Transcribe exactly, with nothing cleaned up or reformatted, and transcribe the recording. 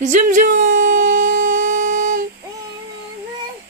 Zoom zoom.